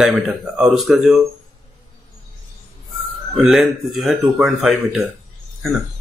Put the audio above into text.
Diameter का, और उसका जो लेंथ जो है 2.5 मीटर है ना।